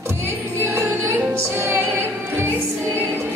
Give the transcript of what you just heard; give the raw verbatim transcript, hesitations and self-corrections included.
Bir gülün çehresi.